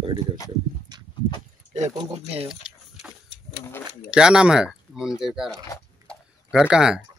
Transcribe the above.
ये कौन कंपनी है? क्या नाम है? मंदिर का। घर कहाँ है?